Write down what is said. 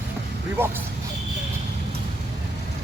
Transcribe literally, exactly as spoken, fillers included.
Reeboks.